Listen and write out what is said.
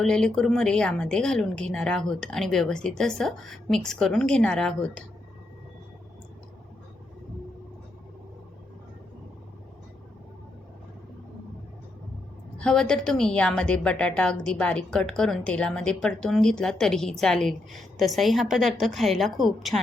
कुरमुरे यामध्ये घालून घेणार आहोत आणि व्यवस्थित असं मिक्स करून घेणार आहोत. हवं तर तुम्ही यामध्ये बटाटा अगदी बारीक कट करून तेलामध्ये परतून घेतला तरीही चालेल. तसाही हा पदार्थ खायला खूप छान.